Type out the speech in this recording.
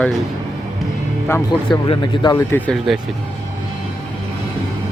Там хлопцям вже накидали тисяч 10.